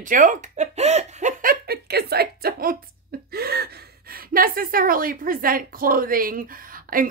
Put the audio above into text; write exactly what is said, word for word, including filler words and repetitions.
Joke because I don't necessarily present clothing.